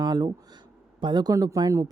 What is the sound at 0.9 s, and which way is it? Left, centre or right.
Speech, right.